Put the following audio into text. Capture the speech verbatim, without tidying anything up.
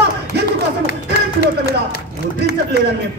ఎందుకోసం కరెన్సీ నోట్ల మీద ముద్రించట్లేదని మేము.